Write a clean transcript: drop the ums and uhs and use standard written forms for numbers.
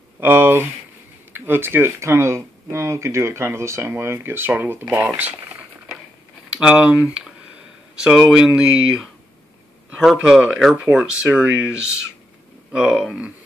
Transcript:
Let's get kind of, well, we can do it kind of the same way. Get started with the box. So in the Herpa Airport Series